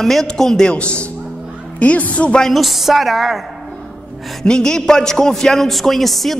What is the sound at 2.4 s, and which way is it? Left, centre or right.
A man's voice, centre.